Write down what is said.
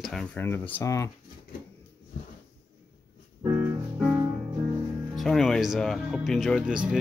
Time for end of the song. So anyways, hope you enjoyed this video.